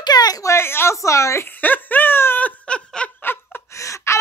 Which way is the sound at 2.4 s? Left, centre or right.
Left.